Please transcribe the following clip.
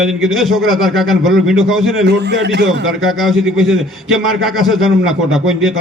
કીધું, એ છોકરા, તાર કાકાને ભરેલો ભીંડો ખાવ છે ને, લોટ દે 250, તાર કાકા આવશે તે પૈસા દે. કે મારા કાકા છે જન્મના ખોટા, કોઈને દેતા.